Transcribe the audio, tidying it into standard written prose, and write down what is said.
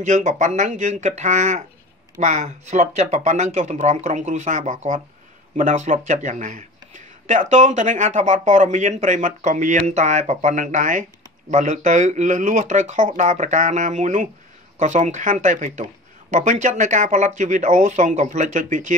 យើងប៉ុណ្ណឹងយើងគិតថាបាទស្លុតចិត្តប៉ុណ្ណឹងចុះតម្រាំក្រុមគ្រួសាររបស់គាត់មិនដឹងស្លុតចិត្តយ៉ាងណា។ តាក់ទងទៅនឹងអត្ថបទព័ត៌មានប្រិមិត្តក៏មានតែប៉ុណ្ណឹងដែរ។ បើលើកទៅលឺលួសត្រូវខុសដោយប្រការណាមួយនោះក៏សូមខន្តីភ័យទោស។ បើពេញចិត្តនៅការផលិតជាវីដេអូសូមកុំភ្លេចចុចពាក្យជា